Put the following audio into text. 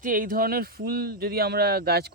এই ধরনের ফুল যদি আমরা গাছ।